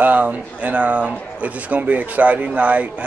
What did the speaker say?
It's just going to be an exciting night.